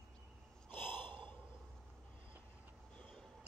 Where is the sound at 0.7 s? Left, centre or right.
Left.